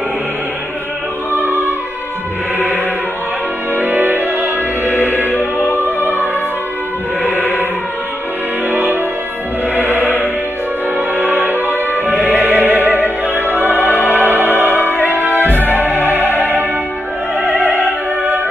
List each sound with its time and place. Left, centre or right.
1.4 s opera: right
3.7 s music: right
4.9 s music: left
8.6 s music: right
11.0 s music: right
11.7 s music: left
12.3 s music: right
13.6 s opera: right
14.0 s music: right
15.6 s music: left
17.6 s opera: right